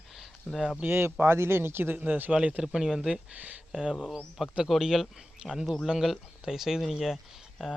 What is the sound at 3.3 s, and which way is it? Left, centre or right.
Speech, right.